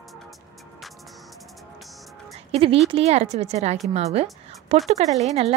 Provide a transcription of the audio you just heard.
இது வீட்லேயே அரைச்சி வச்ச ராகி மாவு. பொட்டுக்கடலையை நல்லா